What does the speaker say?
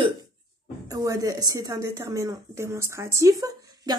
هو c'est un déterminant démonstratif.